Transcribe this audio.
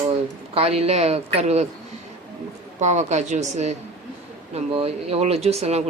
காலையில் பாவக்காய் ஜூஸு, நம்ம எவ்வளோ ஜூஸ் எல்லாம்.